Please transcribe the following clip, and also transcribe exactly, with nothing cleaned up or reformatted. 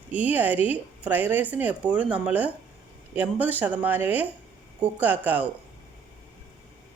ഈ അരി ഫ്രൈ റൈസിന് എപ്പോഴും നമ്മൾ എൺപത് ശതമാനമേ കുക്കാക്കാവൂ.